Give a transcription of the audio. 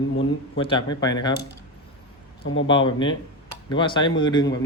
หมุนหัวจักรไม่ไปนะครับ ต้องเบาๆแบบนี้ หรือว่าใช้มือดึงแบบนี้